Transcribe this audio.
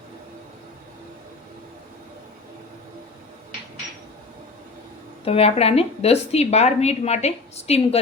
તો હવે આપણે આને 10થી 12 મિનિટ માટે સ્ટીમ કરી.